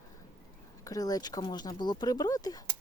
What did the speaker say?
Крилечка можна було прибрати.